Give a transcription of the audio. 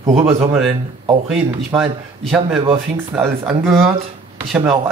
Worüber soll man denn auch reden? Ich meine, ich habe mir über Pfingsten alles angehört. Ich habe mir auch